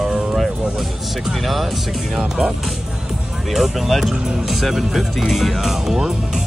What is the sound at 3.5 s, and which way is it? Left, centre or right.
Speech, centre.